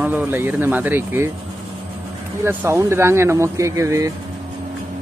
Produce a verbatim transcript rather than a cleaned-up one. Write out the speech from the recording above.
மணலூரில் இருந்து மதுரைக்கு. கீழே சவுண்டு தாங்க என்னமோ கேட்குது.